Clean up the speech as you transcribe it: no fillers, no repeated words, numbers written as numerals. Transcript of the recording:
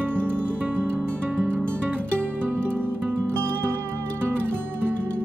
(no speech)